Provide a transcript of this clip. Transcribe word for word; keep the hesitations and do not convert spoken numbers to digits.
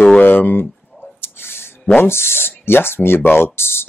So um, once he asked me about.